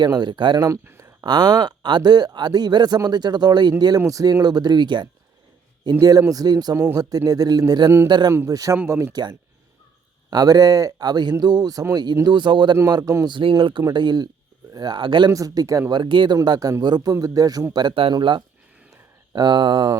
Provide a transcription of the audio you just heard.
അവർ. കാരണം അത് ഇവരെ സംബന്ധിച്ചിടത്തോളം ഇന്ത്യയിലെ മുസ്ലിങ്ങളെ ഉപദ്രവിക്കാൻ, ഇന്ത്യയിലെ മുസ്ലിം സമൂഹത്തിനെതിരിൽ നിരന്തരം വിഷം വമിക്കാൻ, ഹിന്ദു സഹോദരന്മാർക്കും മുസ്ലിങ്ങൾക്കുമിടയിൽ അകലം സൃഷ്ടിക്കാൻ, വർഗീയത ഉണ്ടാക്കാൻ, വെറുപ്പും വിദ്വേഷവും പരത്താനുള്ള.